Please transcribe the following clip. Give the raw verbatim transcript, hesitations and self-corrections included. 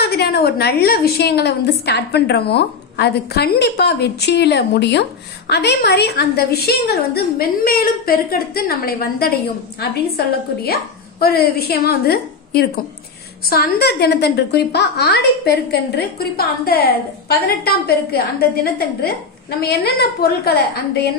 மாதிரியான ஒரு நல்ல விஷயங்களை வந்து ஸ்டார்ட் பண்றோமோ அது கண்டிப்பா வெற்றியில முடியும். அதே மாதிரி அந்த விஷயங்கள் வந்து மென்மேலும் பெருக்கெடுத்து நம்மளை வந்தடையும் அப்படின்னு சொல்லக்கூடிய ஒரு விஷயமா வந்து இருக்கும். சோ அந்த தினத்தன்று, குறிப்பா ஆடி பெருக்கன்று, குறிப்பா அந்த பதினெட்டாம் பெருக்கு அந்த தினத்தன்று நம்ம என்னென்ன பொருட்களை அன்று என்ன